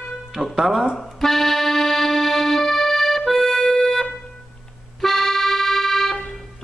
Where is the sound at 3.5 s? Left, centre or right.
Centre.